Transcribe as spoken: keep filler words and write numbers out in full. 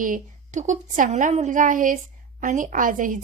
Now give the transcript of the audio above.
तू खूप चांगला मुलगा आहेस आणि आजही.